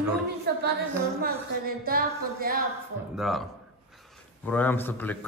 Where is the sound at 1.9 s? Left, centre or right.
Right.